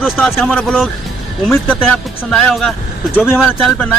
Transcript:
दोस्तों आज का हमारा ब्लॉग उम्मीद करते हैं आपको पसंद आया होगा। तो जो भी हमारे चैनल पर नए